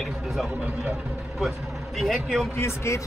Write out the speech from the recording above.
Ich das auch immer wieder. Gut, die Hecke, um die es geht,